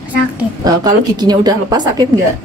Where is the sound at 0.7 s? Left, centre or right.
Centre.